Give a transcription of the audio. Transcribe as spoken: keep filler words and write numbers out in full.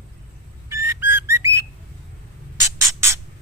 (no speech)